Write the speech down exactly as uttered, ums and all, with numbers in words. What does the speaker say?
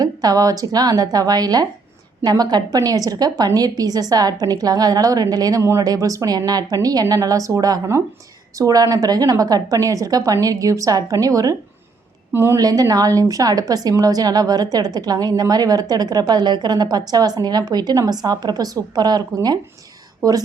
தவா வச்சுக்கலாம். அந்த தவாயில் நம்ம கட் பண்ணி வச்சுருக்க பன்னீர் பீசஸை ஆட் பண்ணிக்கலாங்க. அதனால் ஒரு ரெண்டுலேருந்து மூணு டேபிள் ஸ்பூன் எண்ணெய் ஆட் பண்ணி எண்ணெய் நல்லா சூடாகணும். சூடான பிறகு நம்ம கட் பண்ணி வச்சுருக்க பன்னீர் க்யூப்ஸ் ஆட் பண்ணி ஒரு மூணுலேருந்து நாலு நிமிஷம் அடுப்பை சிம்மில் வச்சு நல்லா வறுத்து எடுத்துக்கலாங்க. இந்த மாதிரி வறுத்து எடுக்கிறப்ப அதில் இருக்கிற அந்த பச்சை வாசனையெல்லாம் போயிட்டு நம்ம சாப்பிட்றப்ப சூப்பராக இருக்குங்க. ஒரு.